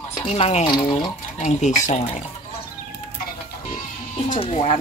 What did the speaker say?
5.000 nang desa. Iki cuan.